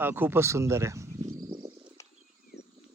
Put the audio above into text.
खूपच सुंदर आहे.